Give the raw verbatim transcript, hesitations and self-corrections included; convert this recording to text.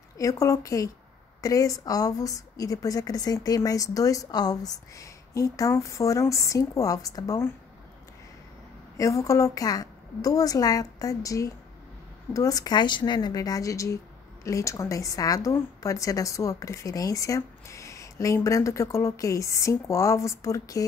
Eu coloquei três ovos e depois acrescentei mais dois ovos. Então, foram cinco ovos, tá bom? Eu vou colocar duas latas de... duas caixas, né, na verdade, de leite condensado, pode ser da sua preferência. Lembrando que eu coloquei cinco ovos porque